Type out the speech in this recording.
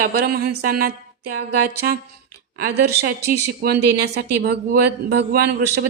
परमहंसांना त्यागाच्या आदर्शाची शिकवण देण्यासाठी भगवान.